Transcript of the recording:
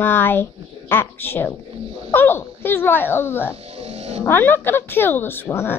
My actual. Oh, look, he's right over there. I'm not gonna kill this one.